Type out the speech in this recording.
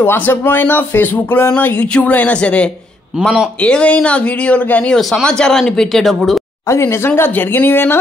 వాట్సాప్లో అయినా, ఫేస్బుక్లో అయినా, యూట్యూబ్లో అయినా సరే మనం ఏవైనా వీడియోలు కానీ సమాచారాన్ని పెట్టేటప్పుడు అవి నిజంగా జరిగినవేనా?